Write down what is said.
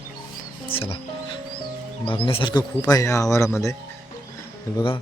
चला, बघण्यासारखं खूप आहे या आवारामध्ये. हे बघा.